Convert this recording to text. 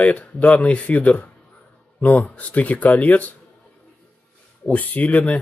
Данный фидер, но стыки колец усилены.